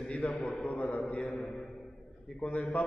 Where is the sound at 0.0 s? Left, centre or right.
Left.